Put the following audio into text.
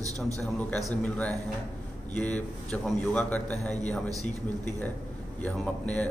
System से हम लोग कैसे मिल रहे हैं, ये जब हम योगा करते हैं ये हमें सीख मिलती है। ये हम अपने।